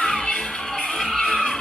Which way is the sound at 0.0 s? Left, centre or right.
Centre.